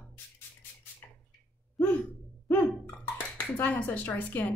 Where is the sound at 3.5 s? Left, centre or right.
Left.